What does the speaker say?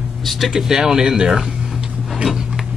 Stick it down in there.